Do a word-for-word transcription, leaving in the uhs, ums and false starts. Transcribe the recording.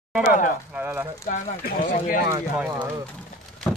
来来来，来来，来。